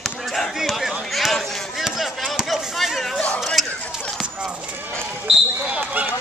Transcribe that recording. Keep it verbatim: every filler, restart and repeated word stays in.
Defense. Alex, hands up, Alex. No, behind her, Alex, behind her.